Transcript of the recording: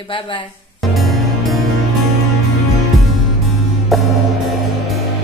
Bye bye.